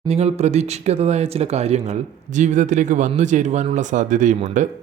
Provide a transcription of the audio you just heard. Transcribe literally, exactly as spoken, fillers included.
നിങ്ങൾ പ്രതീക്ഷിക്കാത്തതായ ചില കാര്യങ്ങൾ ജീവിതത്തിലേക്ക് വന്നു ചേരുവാനുള്ള സാധ്യതയുമുണ്ട്.